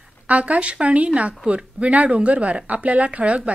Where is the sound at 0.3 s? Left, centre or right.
Right.